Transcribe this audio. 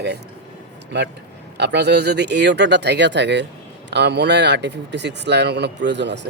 But আপনার কাছে যদি এই রোটারটা থেকে থাকে, আমার মনে হয় না RT56 লাগানোর কোনো প্রয়োজন আছে।